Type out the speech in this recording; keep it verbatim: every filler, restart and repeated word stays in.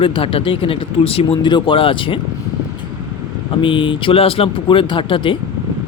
ধারটাতে এখানে একটা তুলসী মন্দিরও করা আছে। আমি চলে আসলাম পুকুরের ধারটাতে।